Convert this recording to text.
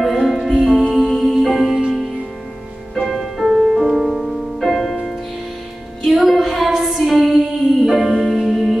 Will be. You have seen.